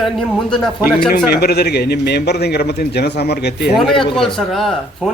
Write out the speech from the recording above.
ನಿಮ್ಮ ಮುಂದೆ ನಾ ಫೋನ್ ಈಗ ನೀವು ಮೆಂಬರ್ ಇದ್ದರಿಗೆ, ನಿಮ್ಮ ಮೆಂಬರ್ ಹೆಂಗಾರ ಮತ್ತೆ ಜನಸಾಮಾನ್ಯ ಗತಿ? ಫೋನ್ ಎತ್ತವಲ್ ಸರ, ಫೋನ್.